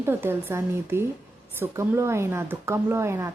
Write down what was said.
ఏంటో తెలుసా నీతి? సుఖంలో అయినా దుఃఖంలో అయినా.